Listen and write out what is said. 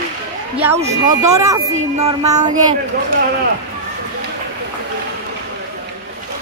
Ja už ho dorazím normálne. Dobrá hra.